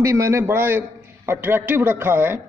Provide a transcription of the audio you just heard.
भी मैंने बड़ा अट्रैक्टिव रखा है।